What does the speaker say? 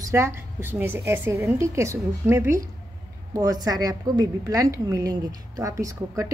दूसरा उसमें से ऐसे डंडी के रूप में भी बहुत सारे आपको बेबी प्लांट मिलेंगे। तो आप इसको कटिंग।